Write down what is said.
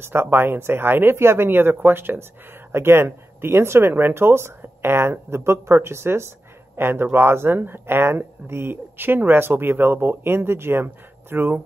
Stop by and say hi. And if you have any other questions, again, the instrument rentals and the book purchases and the rosin and the Chinrest will be available in the gym through